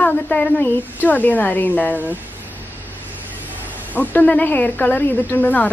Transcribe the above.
ഭാഗത്തായിരുന്നു ഏറ്റവും അധികം നരയുണ്ടായിരുന്നത്. ഒട്ടും തന്നെ ഹെയർ കളർ ചെയ്തിട്ടുണ്ടെന്ന്.